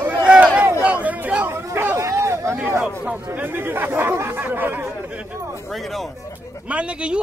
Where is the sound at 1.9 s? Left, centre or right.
Right.